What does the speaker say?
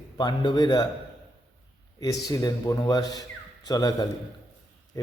পাণ্ডবেরা এসছিলেন বনবাস চলাকালীন।